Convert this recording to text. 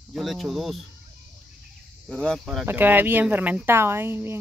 Yo le echo dos, ¿verdad? Para que vaya bien fermentado ahí, bien.